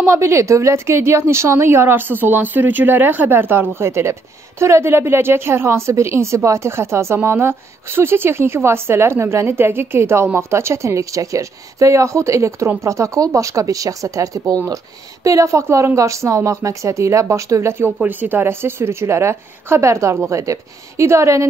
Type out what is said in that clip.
Avtomobili dövlət qeydiyyat nişanı yararsız olan sürücülərə xəbərdarlıq edilib. Törədilə biləcək hər hansı bir inzibati xəta zamanı xüsusi texniki vasitələr nömrəni dəqiq qeydə almaqda çətinlik çəkir və yaxud elektron protokol başqa bir şəxsə tərtib olunur. Belə faktların qarşısını almaq məqsədi ilə Baş Dövlət Yol Polisi İdarəsi sürücülərə xəbərdarlıq edib. İdarənin